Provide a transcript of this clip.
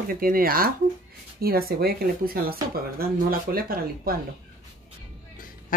Porque tiene ajo y la cebolla que le puse a la sopa, ¿verdad? No la colé para licuarlo.